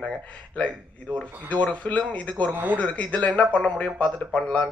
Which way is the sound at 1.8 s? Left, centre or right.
Centre.